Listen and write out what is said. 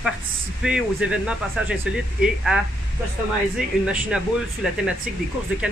Participer aux événements Passage Insolite et à customiser une machine à boules sous la thématique des courses de camions.